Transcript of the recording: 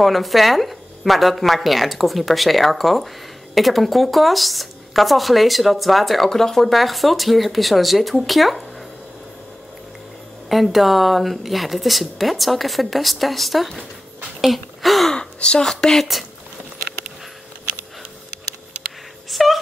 Gewoon een fan. Maar dat maakt niet uit. Ik hoef niet per se airco. Ik heb een koelkast. Ik had al gelezen dat het water elke dag wordt bijgevuld. Hier heb je zo'n zithoekje. En dan, ja, dit is het bed. Zal ik even het bed testen? Oh, zacht bed. Zacht.